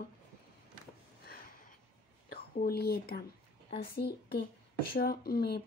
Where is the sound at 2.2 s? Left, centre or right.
Left.